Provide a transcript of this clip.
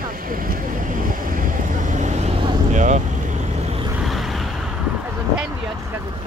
Ja. Also ein Handy hat sich ja so.